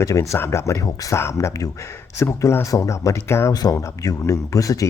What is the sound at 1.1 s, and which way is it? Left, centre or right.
Speech, left.